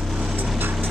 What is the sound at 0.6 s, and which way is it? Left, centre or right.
Vehicle, right.